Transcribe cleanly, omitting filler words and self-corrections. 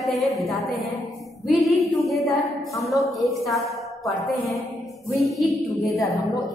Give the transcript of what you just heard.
हैं, बिताते हैं। We read together, हम लोग एक साथ पढ़ते हैं। We eat together, हम लोग।